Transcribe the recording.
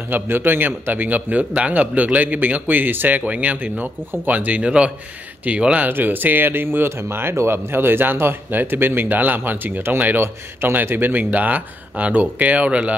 Ngập nước đâu anh em, tại vì ngập nước đã ngập được lên cái bình ắc quy thì xe của anh em thì nó cũng không còn gì nữa rồi, chỉ có là rửa xe đi mưa thoải mái, độ ẩm theo thời gian thôi. Đấy, thì bên mình đã làm hoàn chỉnh ở trong này rồi. Trong này thì bên mình đã đổ keo rồi là.